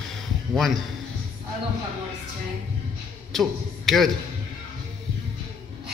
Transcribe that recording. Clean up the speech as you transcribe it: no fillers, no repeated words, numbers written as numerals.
1. I don't have more strength. 2. Good.